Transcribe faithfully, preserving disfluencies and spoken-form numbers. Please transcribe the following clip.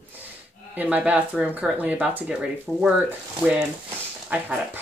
In my bathroom, currently about to get ready for work, when I had a